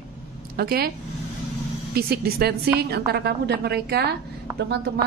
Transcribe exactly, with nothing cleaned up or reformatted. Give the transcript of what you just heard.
Oke? Physical distancing antara kamu dan mereka, teman-teman.